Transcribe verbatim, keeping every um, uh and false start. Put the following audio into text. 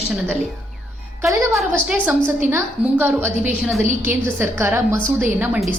ಅಧಿವೇಶನದಲ್ಲಿ ಕಳೆದ ವಾರವಷ್ಟೇ ಸಂಸತ್ತಿನ ಮುಂಗಾರು ಅಧಿವೇಶನದಲ್ಲಿ ಕೇಂದ್ರ ಸರ್ಕಾರ ಮಸೂದೆಯನ್ನ ಮಂಡಿಸಿತು.